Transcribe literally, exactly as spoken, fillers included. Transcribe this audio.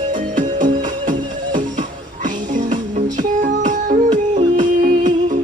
爱的千万里。